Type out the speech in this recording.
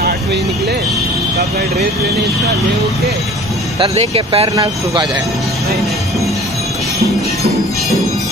8 बजे निकले तो अपना ड्रेस लेने इसका ले के सर देख के पैर ना सुखा जाए। नहीं।